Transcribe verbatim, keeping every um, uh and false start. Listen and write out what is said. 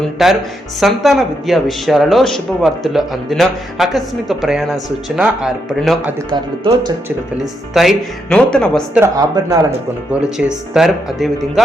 ఉంటారు. సంతాన విద్యా విషయాలలో శుభవార్తలు అందిన ఆకస్మిక ప్రయాణ సూచన ఏర్పడిన అధికారులతో చర్చలు ఫలిస్తాయి. నూతన వస్త్ర ఆభరణాలను కొనుగోలు చేస్తారు. అదేవిధంగా.